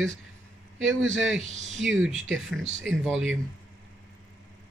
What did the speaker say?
It was a huge difference in volume.